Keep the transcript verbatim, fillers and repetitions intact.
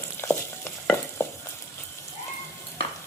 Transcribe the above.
(no speech)